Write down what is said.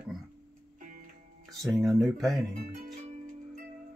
Seeing a new painting.